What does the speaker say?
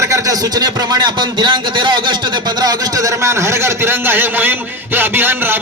सरकारच्या सूचनेप्रमाणे आपण दिनांक 13 ऑगस्ट ते 15 ऑगस्ट दरम्यान हर घर तिरंगा हे मोहीम, हे अभियान.